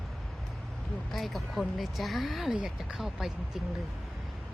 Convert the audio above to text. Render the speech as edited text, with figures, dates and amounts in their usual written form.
อยู่ใกล้กับคนเลยจ้าเลยอยากจะเข้าไปจริง ๆ เลย